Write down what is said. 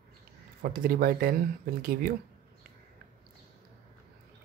43 by 10 will give you